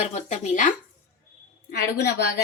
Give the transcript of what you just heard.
మొత్తం ఇలా అడుగున బాగా.